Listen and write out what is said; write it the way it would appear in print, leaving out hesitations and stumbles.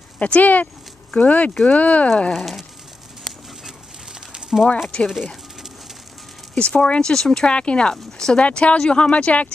That's it. Good, good. More activity. He's 4 inches from tracking up. So that tells you how much activity.